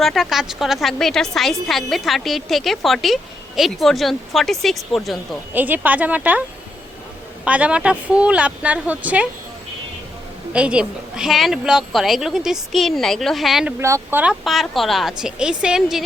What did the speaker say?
পুরাটা কাজ করা থাকবে। এটার সাইজ থাকবে 38 থেকে 48 পর্যন্ত, 46 পর্যন্ত। এই যে পাজামাটা ফুল আপনার হচ্ছে এই যে হ্যান্ড ব্লক করা, এগুলো কিন্তু স্কিন না, এগুলো হ্যান্ড ব্লক করা, পার করা আছে। এই সেম জিনিস।